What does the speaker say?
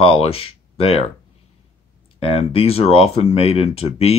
Polish there. And these are often made into beads.